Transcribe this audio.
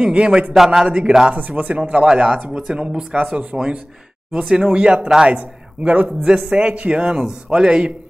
Ninguém vai te dar nada de graça se você não trabalhar, se você não buscar seus sonhos, se você não ir atrás. Um garoto de 17 anos, olha aí.